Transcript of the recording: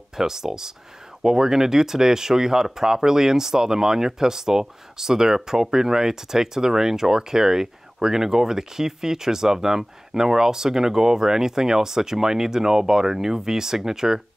Pistols. What we're going to do today is show you how to properly install them on your pistol so they're appropriate and ready to take to the range or carry. We're going to go over the key features of them, and then we're also going to go over anything else that you might need to know about our new V-Signature